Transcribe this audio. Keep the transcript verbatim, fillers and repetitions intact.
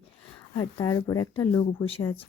আর তার উপর একটা লোক বসে আছে।